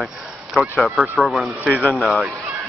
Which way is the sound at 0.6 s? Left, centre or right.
Centre.